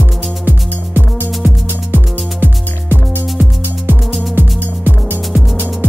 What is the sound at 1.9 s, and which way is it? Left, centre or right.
Music, right.